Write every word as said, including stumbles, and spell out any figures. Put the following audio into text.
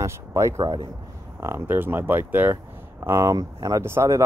Bike riding. Um, there's my bike there. Um, and I decided